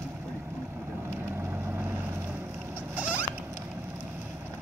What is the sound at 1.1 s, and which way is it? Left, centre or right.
Vehicle, right.